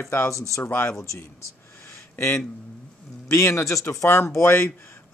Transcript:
5,000 survival genes. And being just a farm boy,